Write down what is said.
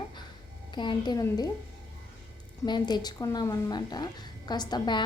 Canteen ఉంది. మేము తెచ్చుకున్నాం అనమాట. కాస్త.